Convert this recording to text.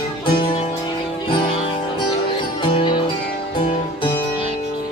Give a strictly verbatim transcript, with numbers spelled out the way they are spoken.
(no speech)